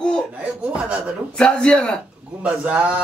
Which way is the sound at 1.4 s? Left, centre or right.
Centre.